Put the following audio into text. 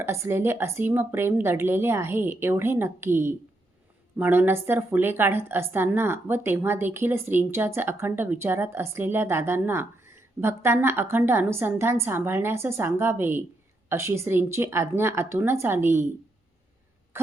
असलेले असीम प्रेम दडलेले आहे एवढे नक्की. म्हणूनच तर फुले काढत असताना व तेव्हा देखील श्रींच्याच अखंड विचारात असलेल्या दादांना भक्तांना अखंड अनुसंधान सांभाळण्यास सांगावे अशी श्रींची आज्ञा आतूनच आली.